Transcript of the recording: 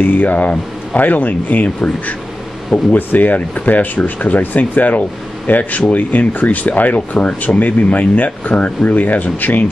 idling amperage with the added capacitors, because I think that'll actually increase the idle current, so maybe my net current really hasn't changed.